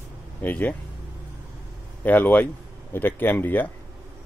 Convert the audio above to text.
এই যে LY, এটা ক্যামরিয়া।